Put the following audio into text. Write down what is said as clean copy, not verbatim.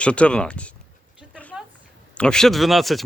14. 14? Вообще 12.